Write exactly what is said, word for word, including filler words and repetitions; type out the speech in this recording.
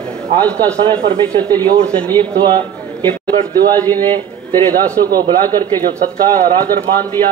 आज का समय परमेश्वर तेरी ओर से नियुक्त हुआ कि दुआ जी ने तेरे दासों को बुला करके जो सत्कार और आदर मान दिया।